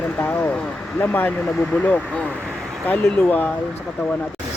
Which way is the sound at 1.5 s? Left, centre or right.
Left.